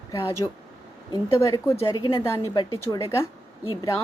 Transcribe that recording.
రాజు: ఇంతవరకు జరిగిన దాన్ని బట్టి చూడగా ఈ